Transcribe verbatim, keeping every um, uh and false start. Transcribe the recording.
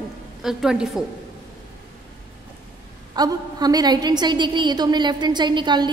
twenty four. अब हमें right hand side देखनी है, ये तो हमने left hand side निकाल ली।